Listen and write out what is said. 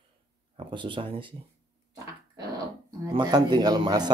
Apa susahnya sih? Cakep. Makan tinggal masak.